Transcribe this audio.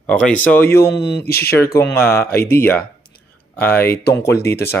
Okay, so yung isi-share kong idea ay tungkol dito sa